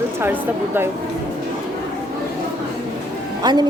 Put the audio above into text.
Tarzı da burada yok. Annemin.